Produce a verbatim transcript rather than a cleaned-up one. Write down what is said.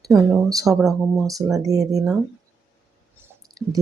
চলো সব রকম মশলা দিয়ে দিলাম।